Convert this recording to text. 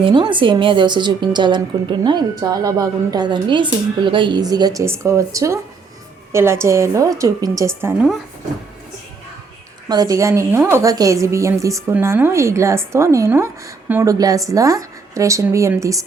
నేను సేమియా దోశ చూపించాలనుకుంటున్నా. ఇది చాలా బాగుంటుందండి, సింపుల్గా ఈజీగా చేసుకోవచ్చు. ఎలా చేయాలో చూపించేస్తాను. మొదటిగా నేను 1 కేజీ బియ్యం తీసుకున్నాను. ఈ గ్లాస్తో నేను 3 గ్లాసుల రేషన్ బియ్యం.